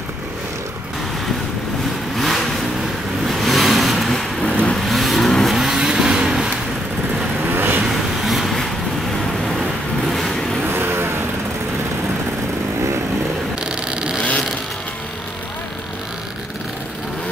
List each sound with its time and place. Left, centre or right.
2.1 s vehicle: centre
4.1 s vehicle: centre
4.8 s vehicle: centre
7.4 s vehicle: right
8.3 s vehicle: centre
10.7 s vehicle: right
13.7 s vehicle: centre